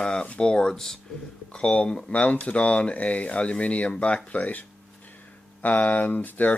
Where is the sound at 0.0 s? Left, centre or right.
Centre.